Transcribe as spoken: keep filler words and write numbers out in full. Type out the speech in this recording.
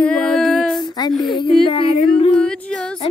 Wuggy. I'm big and bad and blue. Just.